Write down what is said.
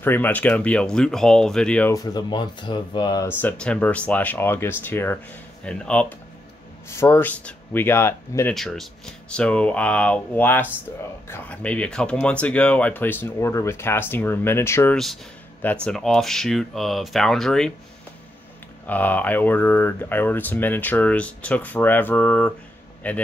Pretty much going to be a loot haul video for the month of September slash August here. And up first, we got miniatures. So maybe a couple months ago, I placed an order with Casting Room Miniatures. That's an offshoot of Foundry. I ordered some miniatures, took forever, and